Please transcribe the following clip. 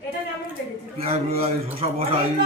পেঁয়াজ শশা ফসা।